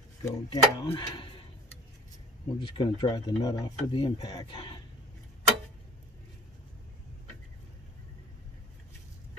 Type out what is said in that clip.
Go down. We're just going to drive the nut off with the impact.